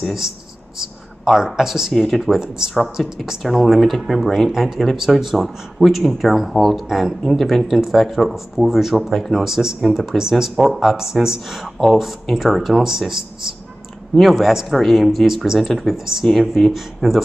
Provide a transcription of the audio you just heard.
Cysts are associated with disrupted external limiting membrane and ellipsoid zone, which in turn hold an independent factor of poor visual prognosis in the presence or absence of intraretinal cysts. Neovascular AMD is presented with CNV in the